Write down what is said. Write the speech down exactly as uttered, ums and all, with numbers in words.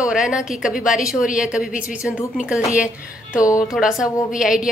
हो रहा है ना कि कभी बारिश हो रही है, कभी बीच बीच में धूप निकल रही है, तो थोड़ा सा वो भी आइडिया।